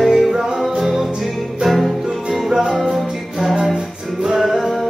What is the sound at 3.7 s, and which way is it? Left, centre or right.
Music, right.